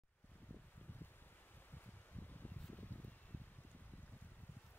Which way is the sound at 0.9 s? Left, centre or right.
Left.